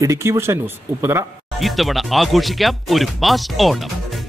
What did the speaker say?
Idukki vision news, Upputhara. ഇത്തവണ ആഘോഷിക്കാം ഒരു മാസ് ഓണം.